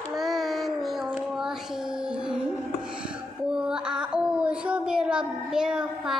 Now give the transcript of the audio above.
Bismillahirrahmanirrahim. Qul a'udzu birabbil.